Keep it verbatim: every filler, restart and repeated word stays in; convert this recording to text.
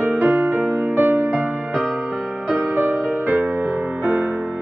(no speech)